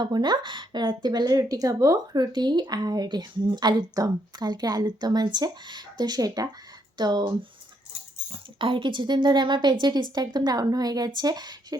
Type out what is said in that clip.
খাবো না, রাত্রিবেলা রুটি খাবো, রুটি আর আলুর দম, কালকে আলুর দম আছে তো সেটা। তো আর কিছুদিন ধরে আমার পেজের রিচটা একদম ডাউন হয়ে গেছে।